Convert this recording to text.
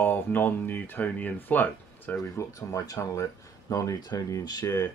Of non-Newtonian flow. So we've looked on my channel at non-Newtonian shear.